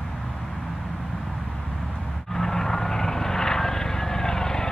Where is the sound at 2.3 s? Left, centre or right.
Centre.